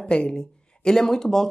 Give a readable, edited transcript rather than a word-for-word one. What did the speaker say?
Pele. Ele é muito bom.